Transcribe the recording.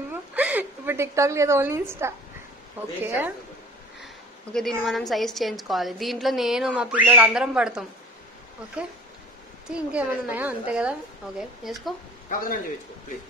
ఇప్పుడు tick talk లేదు, only Insta. Okay okay, దీన్ని మనం సైజ్ చేయించుకోవాలి. దీంట్లో నేను మా పిల్లలు అందరం పడతాం. ఓకే, ఇంకేమైనా ఉన్నాయా? అంతే కదా. ఓకే, వేసుకో. కాకపోతే నన్ను చూపించుకో ప్లీజ్.